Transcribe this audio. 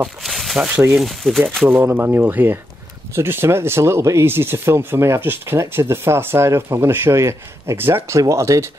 Are actually in with the actual owner manual here. So just to make this a little bit easier to film for me, I've just connected the far side up. I'm going to show you exactly what I did.